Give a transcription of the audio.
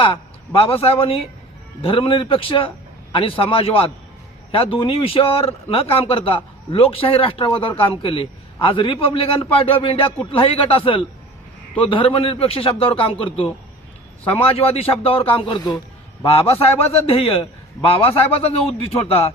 बाबासाहेबांनी धर्मनिरपेक्ष आणि समाजवाद ह्या दोन्ही विषयावर न काम करता लोकशाही राष्ट्रवादावर काम केले. आज Republican party of India कुठलाही गट असेल, तो धर्मनिरपेक्ष शब्दावर काम करतो, समाजवादी शब्दावर काम करतो. बाबासाहेबाचं ध्येय, बाबासाहेबाचा जो उद्देश होता.